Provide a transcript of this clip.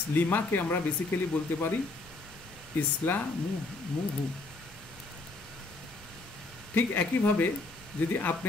লিমাকে আমরা বেসিক্যালি বলতে পারি ইসলামুহু। ঠিক একইভাবে যদি আপনি